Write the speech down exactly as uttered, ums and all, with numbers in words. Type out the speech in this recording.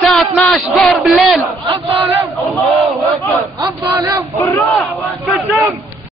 الساعة اثنعش ظهر بالليل. الظالم الله أكبر، الظالم بالروح بالدم.